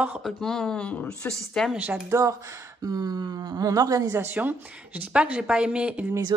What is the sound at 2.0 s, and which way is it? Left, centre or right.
Speech, right.